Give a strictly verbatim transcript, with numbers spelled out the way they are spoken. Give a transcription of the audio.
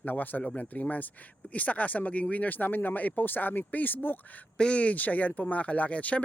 Nawa sa loob ng three months. Isa ka sa maging winners namin na maipost sa aming Facebook page. Ayan po, mga kalaki. At syempre,